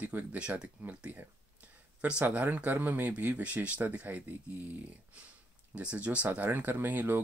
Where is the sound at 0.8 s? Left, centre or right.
Right.